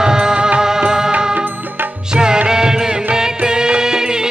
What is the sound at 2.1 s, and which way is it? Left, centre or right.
Music, right.